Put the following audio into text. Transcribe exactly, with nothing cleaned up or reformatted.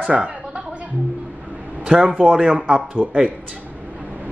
Alexa, turn volume up to eight.